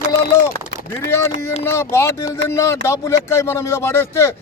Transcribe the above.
బిర్యానీ తిన్నా, బాటిల్ తిన్నా డబ్బులు ఎక్కై మన మీద పడేస్తే.